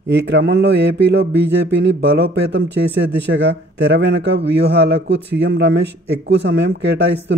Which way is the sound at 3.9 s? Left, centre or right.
Right.